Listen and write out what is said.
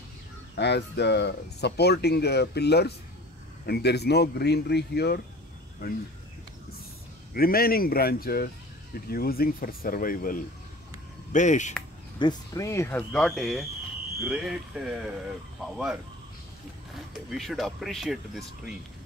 as the supporting pillars, and there is no greenery here, and remaining branches it using for survival. Besh, this tree has got a great power. We should appreciate this tree.